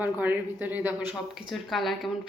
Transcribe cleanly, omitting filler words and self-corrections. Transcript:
আমার ঘরের ভিতরে দেখো সব কিছুর কালার কেমন।